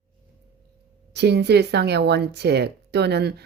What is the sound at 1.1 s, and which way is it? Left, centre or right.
Speech, right.